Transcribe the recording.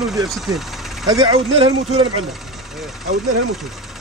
البيع ب 60. هذه عاودنا لها الموتور المعلم، عاودنا لها الموتور.